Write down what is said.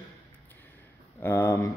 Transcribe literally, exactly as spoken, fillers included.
Um,